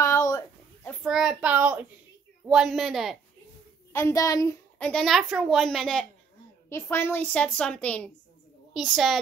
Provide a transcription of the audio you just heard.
About 1 minute. And then after 1 minute, he finally said something. He said,